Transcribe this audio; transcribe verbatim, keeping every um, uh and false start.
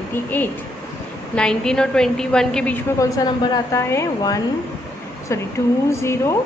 Eight. Nineteen और twenty one के बीच में कौन सा नंबर आता है? One sorry two zero.